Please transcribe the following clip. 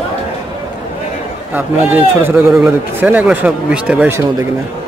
আপনারা যে ছোটো ছোটো গরুগুলো দেখতেছেন এগুলো সব 20 থেকে 22-এর মধ্যে কিনা।